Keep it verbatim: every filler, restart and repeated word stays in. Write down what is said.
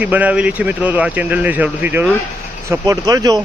બનાવેલી છે મિત્રો. તો આ ચેનલને જરૂરથી જરૂર સપોર્ટ કરજો.